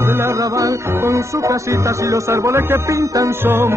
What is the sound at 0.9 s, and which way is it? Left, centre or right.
Music, right.